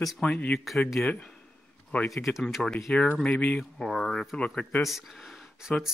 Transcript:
This point you could get, well, you could get the majority here maybe, or if it looked like this. So let's